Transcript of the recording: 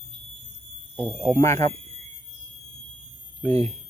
โอ้คมมากครับ นี่